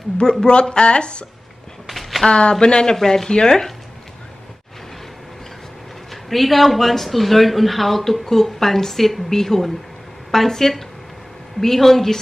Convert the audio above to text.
Brought us banana bread here. Rita wants to learn on how to cook pancit bihon. Pancit bihon.